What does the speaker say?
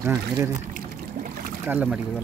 இரு இரு, காலில் மாட்டிக்கிறது.